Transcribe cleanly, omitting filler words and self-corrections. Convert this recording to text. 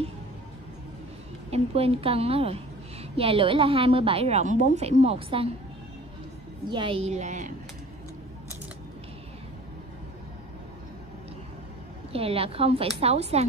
Em quên cân nó rồi. Dài lưỡi là 27, rộng 4,1 cm. Dày là 0,6 cm.